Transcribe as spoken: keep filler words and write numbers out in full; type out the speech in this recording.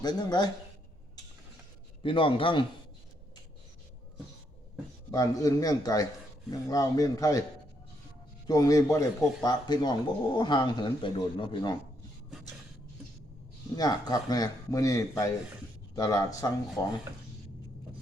เป็นยังไง พี่น้องทั้ง บ้านอื่นเมี่ยงไก่เมี่ยงลาวเมี่ยงไทย ช่วงนี้บ่ได้พบปะพี่น้องบ่ห่างเหินไปโดนเนาะพี่น้อง ยากคักแน่เมื่อนี้ไปตลาดสั่งของ